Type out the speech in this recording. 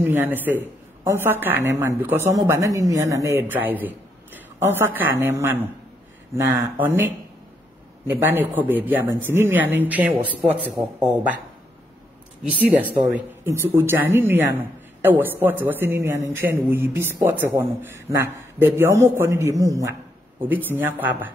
Nua no sɛ ɔmfa kaa no ma no because ɔmo ba na ne nua na yɛ drive. Ɔmfa kaa no ma no na ɔne ne ba no kɔ baabi aba, nti ne nua no ntwɛn wɔ spot hɔ, ɔreba. You see the story? Nti ogyaa ne nua no wɔ spot hɔ sɛ ne nua no ntwɛn no wɔ Yibi spot hɔ no, na baabi a wɔkɔ no deɛ mu nwa, obetumi akɔ aba.